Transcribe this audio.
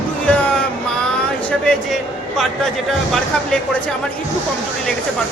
মা হিসেবে যে পার্টটা যেটা বারখা প্লে করেছে, আমার একটু কমজোরি লেগেছে।